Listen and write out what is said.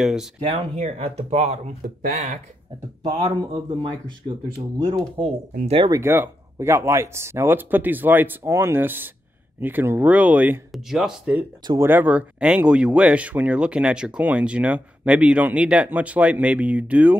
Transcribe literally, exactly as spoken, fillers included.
Down here at the bottom, the back, at the bottom of the microscope, there's a little hole. And there we go. We got lights. Now let's put these lights on this, and you can really adjust it to whatever angle you wish when you're looking at your coins, you know. Maybe you don't need that much light, maybe you do.